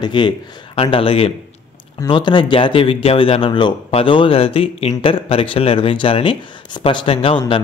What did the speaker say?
And అలాగే నూతన జాతీయ విద్యా విధానంలో 10వ తరగతి ఇంటర్ పరీక్షలు నిర్వహించాలని స్పష్టంగా ఉందన్నమాట.